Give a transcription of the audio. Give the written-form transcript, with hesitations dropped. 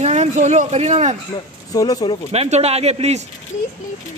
Ma'am solo, Kareena ma'am. Solo solo photo. Ma'am थोड़ा आगे please. Please please.